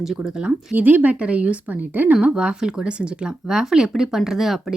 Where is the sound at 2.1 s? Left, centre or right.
Centre.